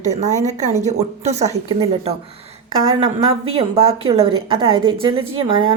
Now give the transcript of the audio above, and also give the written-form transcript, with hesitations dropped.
നയനക്കാണെങ്കിൽ ഒട്ടും സഹിക്കുന്നില്ല കേട്ടോ. കാരണം നവ്യയും ബാക്കിയുള്ളവർ, അതായത് ജലജിയും.